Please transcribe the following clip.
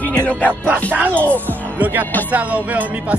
Lo que has pasado. Lo que has pasado, veo mi pasado.